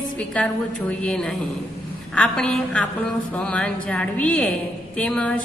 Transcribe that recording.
સ્વીકારવું જોઈએ નહીં. આપણે આપણું સ્વમાન જાળવીએ તેમજ.